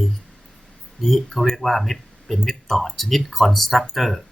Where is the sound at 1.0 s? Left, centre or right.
Centre.